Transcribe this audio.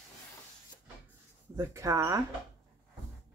The car.